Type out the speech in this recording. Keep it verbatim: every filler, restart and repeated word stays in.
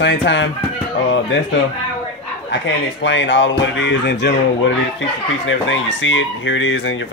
Same time, uh, that's the, I can't explain all of what it is in general, what it is piece for piece and everything. You see it, here it is in your